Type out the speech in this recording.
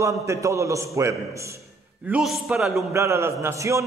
Ante todos los pueblos, luz para alumbrar a las naciones.